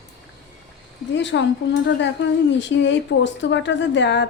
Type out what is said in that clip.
দিয়ে সম্পূর্ণটা দেখো আমি মিশিয়ে এই পোস্ত বাটাতে দেওয়া।